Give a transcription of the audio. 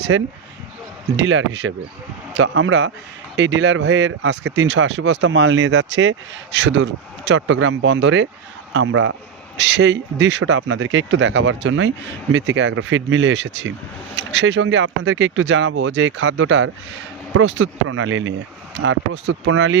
Dealer হিসেবে। তো আমরা এই ডিলার ভাইয়ের আজকে 380 বস্তা মাল নিয়ে যাচ্ছে সুদূর চট্টগ্রাম বন্দরে। আমরা সেই দৃশ্যটা আপনাদেরকে একটু দেখাবার জন্যই মৃত্তিকা অ্যাগ্রোফিড মিলে এসেছি। সেই সঙ্গে আপনাদেরকে একটু জানাবো যে এই খাদ্যটার প্রস্তুত প্রণালী নিয়ে। আর প্রস্তুত প্রণালী।